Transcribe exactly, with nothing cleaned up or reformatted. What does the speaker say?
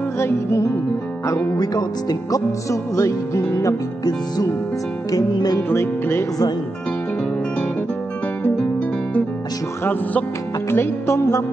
רעגן, א רואיק ארט דעם קאפ צו לייגן, אבי געזונט קען מען גליקליך זיין. א שוך, א זאק, א קלייד און.